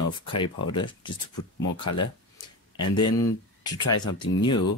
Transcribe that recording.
Of curry powder just to put more color. And then to try something new,